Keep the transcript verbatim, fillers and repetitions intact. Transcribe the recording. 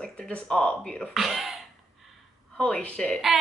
Like, they're just all beautiful. Holy shit.